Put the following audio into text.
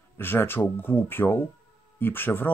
Rzeczą głupią i przewrotną.